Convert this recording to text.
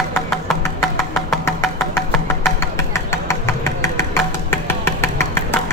(no speech)